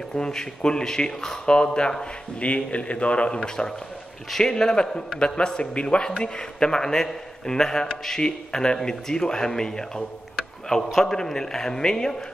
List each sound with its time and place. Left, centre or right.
0.1 s a man's voice: centre
2.4 s a man's voice: left; by 12.2 s centre